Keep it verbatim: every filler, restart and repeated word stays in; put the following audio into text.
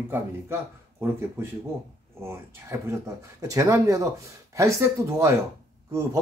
물감이니까 그렇게 보시고 어, 잘 보셨다. 그러니까 제남리에도 발색도 좋아요. 그.